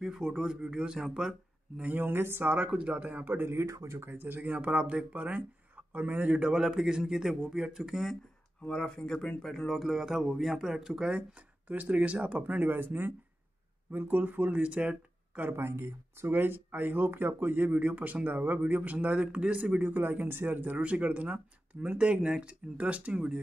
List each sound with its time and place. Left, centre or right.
0.0 s speech: centre
2.0 s speech: right
2.4 s speech: right
3.4 s speech: right
4.0 s speech: right
6.4 s speech: centre
8.6 s speech: centre
9.7 s speech: centre
11.6 s speech: right
15.5 s speech: right
20.0 s speech: right
20.7 s speech: right